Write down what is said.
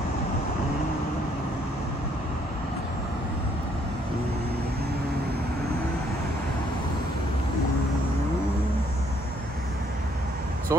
So